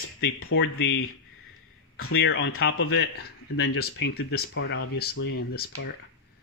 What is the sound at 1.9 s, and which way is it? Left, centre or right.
Speech, left.